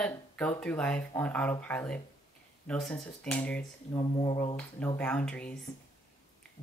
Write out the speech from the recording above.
Go through life on autopilot, no sense of standards, no morals, no boundaries.